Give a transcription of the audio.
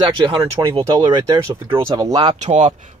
It's actually 120 volt outlet right there, so if the girls have a laptop